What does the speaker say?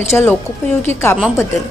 लोकोपयोगी कामाबद्दल.